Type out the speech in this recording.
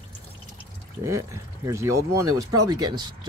Yeah, here's the old one. It was probably getting